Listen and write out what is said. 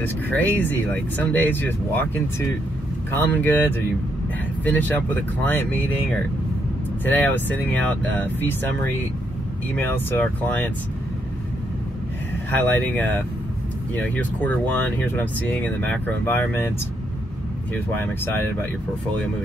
It's crazy. Like some days you just walk into CommonGoods or you finish up with a client meeting, or today I was sending out fee summary emails to our clients highlighting, you know, here's quarter one, here's what I'm seeing in the macro environment, here's why I'm excited about your portfolio moving.